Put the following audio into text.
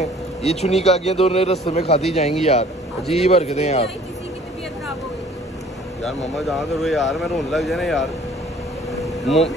ये चुनी का आगे दोनों रास्ते में खाती जाएंगी यार, अजीब हरकतें यार। किसी की तबीयत खराब हो गई। यार मम्मा जहाँ करो यार, मैं रोने लग जाना यार।